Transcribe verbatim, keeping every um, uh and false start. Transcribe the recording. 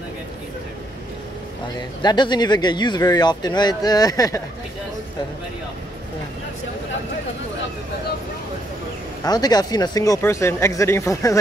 Okay. That doesn't even get used very often, right? It does very often. I don't think I've seen a single person exiting from.